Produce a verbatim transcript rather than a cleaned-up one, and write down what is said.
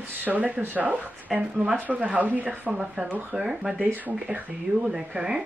Het is zo lekker zacht. En normaal gesproken hou ik niet echt van lavendelgeur. Maar deze vond ik echt heel lekker.